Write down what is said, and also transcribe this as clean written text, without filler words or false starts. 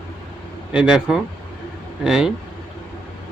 এই দেখো, এই।